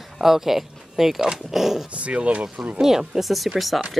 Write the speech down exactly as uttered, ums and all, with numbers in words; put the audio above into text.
Okay, there you go. Seal of approval. Yeah, this is super soft.